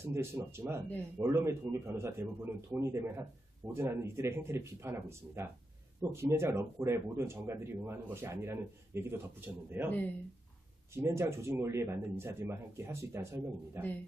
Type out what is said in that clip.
말씀드릴 수는 없지만 네. 원로 및 동료 변호사 대부분은 돈이 되면 뭐든 하는 이들의 행태를 비판하고 있습니다. 또 김현장 러브콜에 모든 전관들이 응하는 것이 아니라는 얘기도 덧붙였는데요. 네. 김현장 조직 논리에 맞는 인사들만 함께 할 수 있다는 설명입니다. 네.